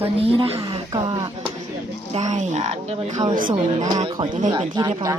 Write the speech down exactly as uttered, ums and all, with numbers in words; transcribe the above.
ตอนนี้นะคะก็ได้เข้าสู่นะคะของตัวเลขเป็นที่เรียบร้อย